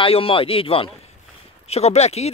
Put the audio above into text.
Álljon majd, így van. És akkor Blacky.